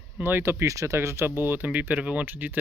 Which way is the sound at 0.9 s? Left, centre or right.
Right.